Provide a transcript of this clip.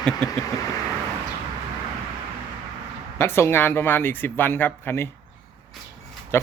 นัดส่งงานประมาณอีก 10 วันครับคันนี้